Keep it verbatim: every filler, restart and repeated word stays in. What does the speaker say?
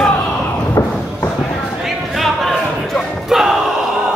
Keep chopping it.